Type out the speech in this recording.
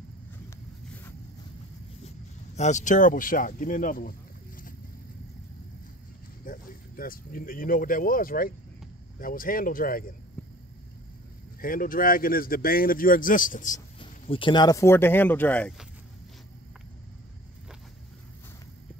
That's a terrible shot. Give me another one. You know what that was, right? That was handle dragging. Handle dragging is the bane of your existence. We cannot afford to handle drag.